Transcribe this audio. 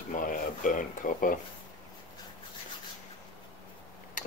My burnt copper.